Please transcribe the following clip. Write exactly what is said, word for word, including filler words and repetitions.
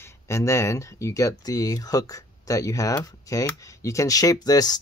And then you get the hook that you have, okay? You can shape this.